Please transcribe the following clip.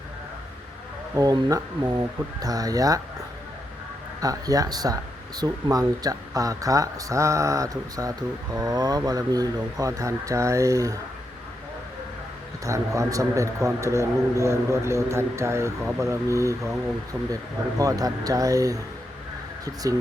โอมนะโมพุทธายะ อะยะสะสุมังจะปาคะสาธุสาธุขอบารมีหลวงพ่อทันใจ ประทานความสำเร็จความเจริญรุ่งเรืองรวดเร็วทันใจ ขอบารมีขององค์สมเด็จหลวงพ่อทันใจ คิดสิ่ง